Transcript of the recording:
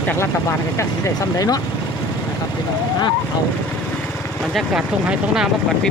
จากรัฐบาลก็จักสิได้ซ้ำใดเนาะ นะครับพี่น้องอ่ะเอา บรรยากาศทุ่งไฮ่ทุ่งนามาปั่นพี่